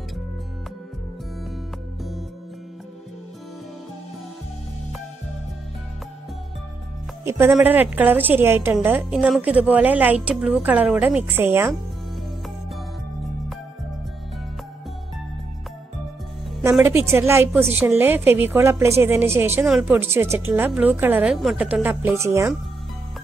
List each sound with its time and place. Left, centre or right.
7.2 s a woman's voice: centre
16.6 s a woman's voice: centre